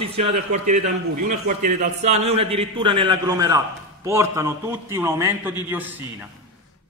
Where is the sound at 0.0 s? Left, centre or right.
Centre.